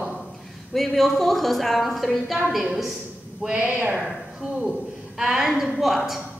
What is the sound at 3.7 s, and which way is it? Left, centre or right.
Speech, right.